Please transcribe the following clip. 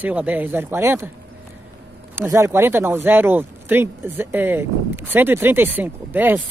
A BR-040. 040 não, 030, 135. BR.